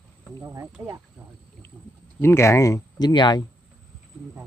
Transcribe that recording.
Dính cạn gì? Dính gai.